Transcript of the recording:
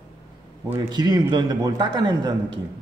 뭐 기름이 묻었는데 뭘 닦아낸다는 느낌.